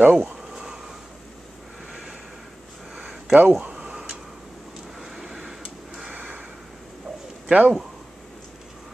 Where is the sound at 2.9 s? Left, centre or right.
Centre.